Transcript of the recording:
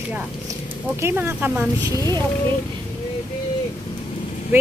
Siya. Okay, mga kamamshi, okay.